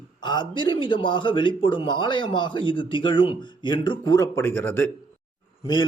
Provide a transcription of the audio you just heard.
அபரிமிதமாக வெளிப்படும் ஆலயமாக இது திகழும் என்று கூறப்படுகிறது. மேலும்.